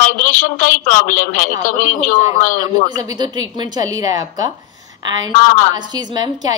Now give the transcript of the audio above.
Vibration का ही problem है। कभी हाँ, वो भी हो जाएगा जो मैं because अभी तो ट्रीटमेंट चल ही रहा है आपका। एंड लास्ट चीज मैम, क्या।